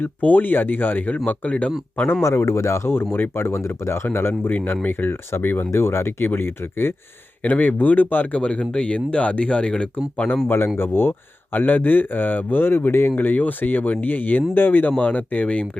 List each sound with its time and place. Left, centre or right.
0.0 s speech: left
2.2 s a man's voice: left
2.9 s speech: left
4.4 s speech: left
5.7 s speech: left
7.4 s speech: left
8.4 s speech: left
10.8 s speech: left
11.5 s speech: left